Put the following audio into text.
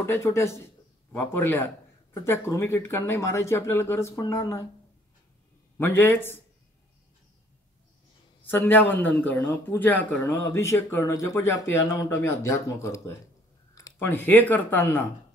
छोट्या छोट्या वापरल्या तर त्या कृमी कीटकांनाही मारायची आपल्याला गरज पडणार नाही. म्हणजेच संध्यावंदन करणं, पूजा करणं, अभिषेक करणं, जपजाप यांना म्हणतो आम्ही अध्यात्म करतोय. पण हे करताना